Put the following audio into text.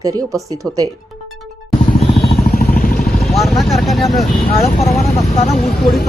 उपस्थित होते. वारणा कारखान्यानं काळं परवाना नसताना ऊसतोडी.